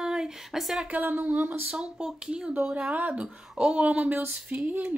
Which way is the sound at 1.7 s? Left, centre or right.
Centre.